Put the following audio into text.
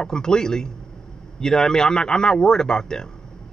Completely. You know what I mean? I'm not worried about them.